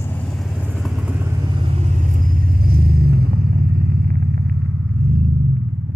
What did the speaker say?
(no speech)